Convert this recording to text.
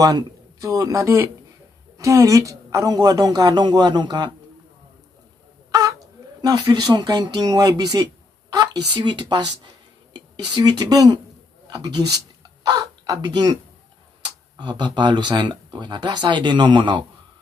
One. So na de ten reach, I don go, I don come, I don go, I don come. Ah, na feel some kind thing wey be say, ah, e sweet pass, e sweet beng. I begin, ah, bapalo sign, we na that side de nomo now.